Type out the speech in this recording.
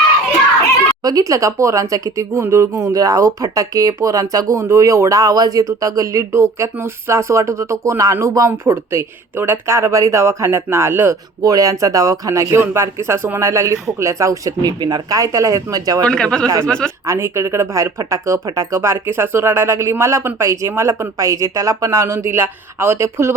बघितलं का पोरांचा किती गोंधळ गोंधळ? अहो फटाके, पोरांचा गोंधळ, एवढा आवाज येत होता गल्लीत, डोक्यात नुसतं असं वाटत होतं कोण अणुबॉम्ब फोडतंय. तेवढ्यात कारभारी दवाखान्यातनं आलं गोळ्यांचा दवाखाना घेऊन. बारकी सासू म्हणायला लागली, खोकल्याचं औषध मी पिणार. काय त्याला ह्यात मज्जा वाटत होती काय माहित. आणि इकडे इकडे बाहेर फटाकं फटाकं. बारकी सासू रडायला लागली, मला पण पाहिजे, मला पण पाहिजे. त्याला पण आणून दिला. अहो ते फुल.